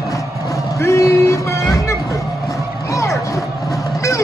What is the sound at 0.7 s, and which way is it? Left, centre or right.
Vehicle, left.